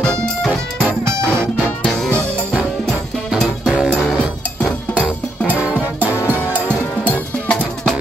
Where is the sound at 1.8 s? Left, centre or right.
Centre.